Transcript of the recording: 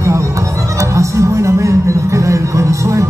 Así buenamente nos queda el consuelo.